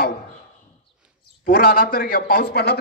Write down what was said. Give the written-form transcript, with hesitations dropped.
पूर आला तर, पाऊस पडला तर.